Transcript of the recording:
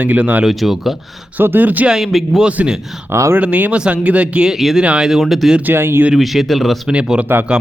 ഒന്ന് ആലോചിച്ച് നോക്കുക. സോ തീർച്ചയായും ബിഗ് ബോസിന് അവരുടെ നിയമസംഹിതയ്ക്ക് എതിരായതുകൊണ്ട് തീർച്ചയായും ഈ ഒരു വിഷയത്തിൽ റസ്മിനെ പുറത്താക്കാം.